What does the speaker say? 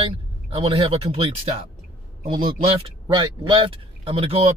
I want to have a complete stop. I'm going to look left, right, left. I'm going to go up.